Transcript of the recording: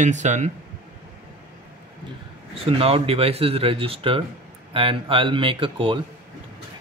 Sun. So now device is registered and I'll make a call.